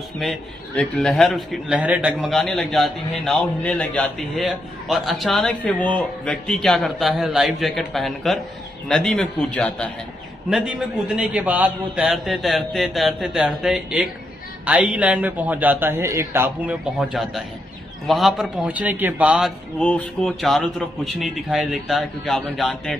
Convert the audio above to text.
उसमें एक लहर, उसकी लहरें डगमगाने लग जाती हैं, नाव हिलने लग जाती है और अचानक से वो व्यक्ति क्या करता है, लाइफ जैकेट पहनकर नदी में कूद जाता है। नदी में कूदने के बाद वो तैरते तैरते तैरते तैरते एक आईलैंड में पहुंच जाता है, एक टापू में पहुंच जाता है। वहां पर पहुंचने के बाद वो उसको चारों तरफ कुछ नहीं दिखाई देता है, क्योंकि आप लोग जानते हैं।